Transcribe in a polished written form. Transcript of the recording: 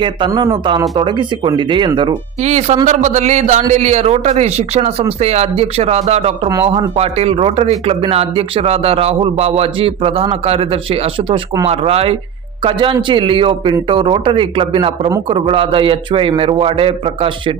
ತನ್ನನ್ನು ತಾನು ತೊಡಗಿಸಿಕೊಂಡಿದೆ ಎಂದರು. ಈ ಸಂದರ್ಭದಲ್ಲಿ ದಾಂಡೇಲಿಯ ರೋಟರಿ ಶಿಕ್ಷಣ ಸಂಸ್ಥೆಯ ಅಧ್ಯಕ್ಷರಾದ ಡಾಕ್ಟರ್ ಮೋಹನ್ ಪಾಟೀಲ್, ರೋಟರಿ ಕ್ಲಬ್ಬಿನ ಅಧ್ಯಕ್ಷರಾದ ರಾಹುಲ್ ಬಾವಾಜಿ, ಪ್ರಧಾನ ಕಾರ್ಯದರ್ಶಿ ಅಶುತೋಷ್ ಕುಮಾರ್ ರಾಯ್, ಖಜಾಂಚಿ Leo Pinto, Rotary ಕ್ಲಬ್ಬಿನ ಪ್ರಮುಖರುಗಳಾದ HY Merwade, Prakash Shetty.